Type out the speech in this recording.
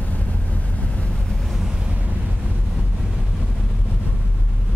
(no speech)